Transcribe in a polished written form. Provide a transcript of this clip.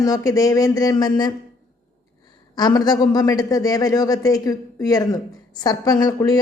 നോക്കി ദേവേന്ദ്രൻ വന്ന് അമൃതകുംഭമെടുത്ത് ദേവലോകത്തേക്ക് ഉയർന്നു. സർപ്പങ്ങൾ.